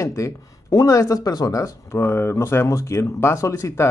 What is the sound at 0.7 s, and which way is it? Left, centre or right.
Speech, left.